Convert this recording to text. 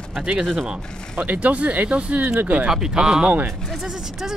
啊，这个是什么？哦，哎，都是那个皮卡皮卡宝可梦哎。这是。